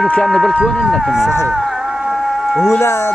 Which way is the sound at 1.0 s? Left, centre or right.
Centre.